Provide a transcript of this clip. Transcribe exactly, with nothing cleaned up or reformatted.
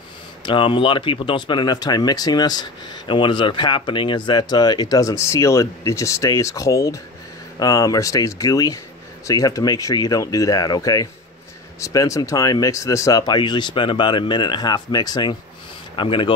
Um, a lot of people don't spend enough time mixing this, and what ends up happening is that uh, it doesn't seal, it, it just stays cold, um, or stays gooey. So you have to make sure you don't do that, okay? Spend some time, mix this up. I usually spend about a minute and a half mixing. I'm gonna go